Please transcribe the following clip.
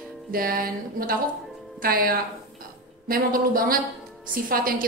Dan menurut aku kayak memang perlu banget sifat yang kita